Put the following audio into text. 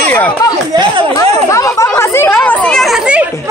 Vamos, vamos así, vamos, sigan así.